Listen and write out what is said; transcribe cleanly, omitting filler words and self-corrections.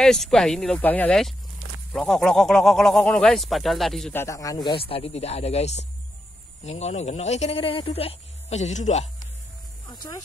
Guys, wah ini lubangnya guys. Klokok klokok klokok klokok ngono guys. Padahal tadi sudah tak nganu guys, tadi tidak ada guys. Ning kono geno. Eh kene kene duduk eh. Oh jadi duduk ah. Ojo.